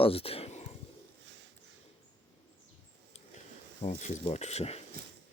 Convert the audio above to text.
Лазити. Вон щось бачу ще.